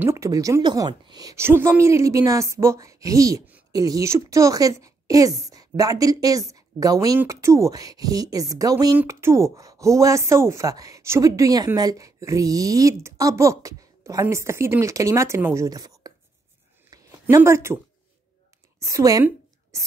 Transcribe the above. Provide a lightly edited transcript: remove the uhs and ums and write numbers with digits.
نكتب الجملة هون. شو الضمير اللي بيناسبه؟ He، اللي هي شو بتاخذ؟ Is. بعد ال is going to. He is going to، هو سوف. شو بده يعمل؟ Read a book. طبعا نستفيد من الكلمات الموجودة فوق. Number 2، swim.